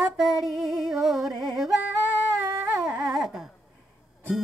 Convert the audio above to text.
っぱり俺は。